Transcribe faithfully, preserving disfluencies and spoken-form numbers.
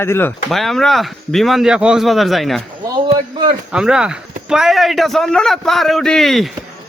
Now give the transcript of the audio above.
দিল। ভাই, আমরা বিমান দিয়া কক্সবাজার যাই না, আমরা পায়ে এটা চন্দ্রনাথ পাহাড়ে উঠি।